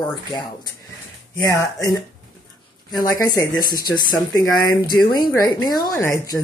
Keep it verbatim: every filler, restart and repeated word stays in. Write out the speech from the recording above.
Workout. Yeah, and, and like I say, this is just something I'm doing right now, and I just